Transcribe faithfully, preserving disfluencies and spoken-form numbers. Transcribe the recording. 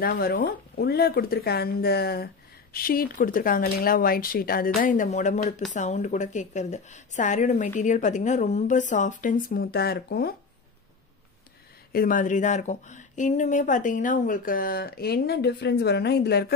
தான் வரும். உள்ளே கொடுத்துருக்க அந்த ஷீட் கொடுத்துருக்காங்க இல்லைங்களா, ஒயிட் ஷீட், அதுதான் இந்த மொடமொடப்பு சவுண்டு கூட கேட்கறது. சாரியோட மெட்டீரியல் பார்த்தீங்கன்னா ரொம்ப சாஃப்ட் அண்ட் ஸ்மூத்தாக இருக்கும். இது மாதிரி தான் இருக்கும். இன்னுமே பார்த்தீங்கன்னா உங்களுக்கு என்ன டிஃப்ரென்ஸ் வரும்னா, இதில் இருக்க